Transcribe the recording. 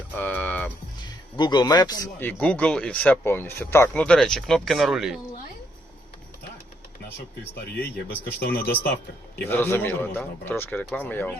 Google Maps, і Google, і все повністю. Так, ну, до речі, кнопки на рулі. Онлайн? Так, на shop Kyivstar.ua є безкоштовна доставка. І гарний номер Зрозуміло, да? можна обрати. Трошки реклами я вам.